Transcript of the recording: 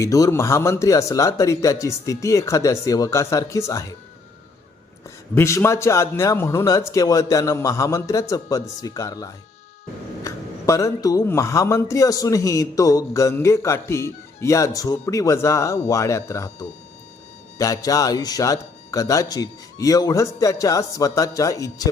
विदुर महामंत्री असला तरी त्याची स्थिती एखाद्या सेवकासारखीच आहे. भीष्माची आज्ञा म्हणूनच केवळ त्यानं महामंत्र्याचं पद स्वीकारलं आहे. परंतु महामंत्री असूनही तो गंगेकाठी या झोपडीवजा वाड्यात राहतो. त्याच्या आयुष्यात कदाचित एवढंच त्याच्या स्वतःच्या इच्छे.